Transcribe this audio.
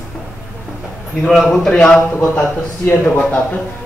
ಇದ್ರೊಳಗೆ ಉತ್ತರ ಯಾವ್ದು ಗೊತ್ತಾಯ್ತು? ಸಿ ಅಂತ ಗೊತ್ತಾಯ್ತು.